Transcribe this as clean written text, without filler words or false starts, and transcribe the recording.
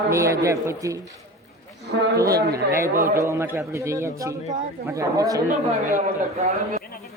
2025 તુવેરના live ભાવ જોવા માટે આપણે જઈએ છીએ. માટે આપણી ચેનલને લાઈક કરો.